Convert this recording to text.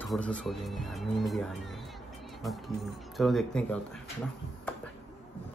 थोड़ा सा सो जाएंगे यार, नींद भी आ रही है। बाकी चलो देखते हैं क्या होता है ना।